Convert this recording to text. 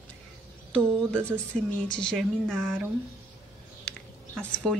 Todas as sementes germinaram. As folhas.